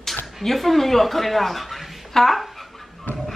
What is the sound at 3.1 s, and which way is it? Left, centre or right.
Music, left.